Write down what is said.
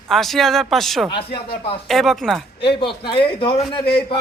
80,500। 80,500। এই বকনা। এই বকনা, এই ধরনের এই।